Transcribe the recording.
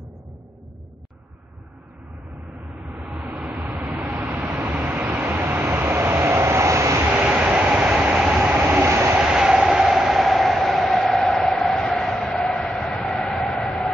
(no speech)